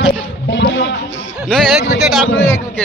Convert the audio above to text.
ᱱᱩᱭ ᱮᱠ ᱣᱤᱠᱮᱴ ᱟᱨ ᱱᱩᱭ ᱮᱠ ᱣᱤᱠᱮᱴ᱾